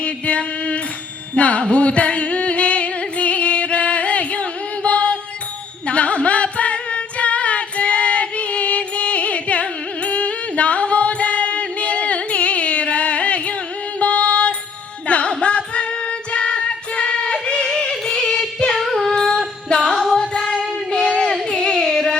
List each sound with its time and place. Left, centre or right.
0.0 s a sound: left
1.4 s music: left
5.9 s female singing: left
14.0 s music: left
18.8 s female singing: centre
19.1 s music: centre
20.2 s a sound: left